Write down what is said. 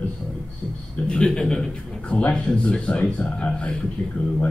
Like six different collections of sites. I particularly like.